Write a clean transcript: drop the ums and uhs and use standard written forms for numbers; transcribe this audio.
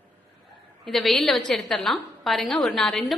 இதை வெயில்ல வச்சு எடுத்துடலாம். பாருங்க, ஒரு நான் 2